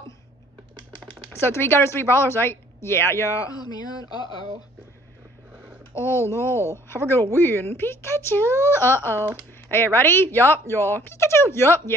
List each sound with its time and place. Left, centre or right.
1.3 s speech: left
5.9 s speech: left